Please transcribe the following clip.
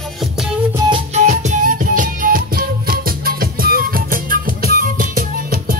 (no speech)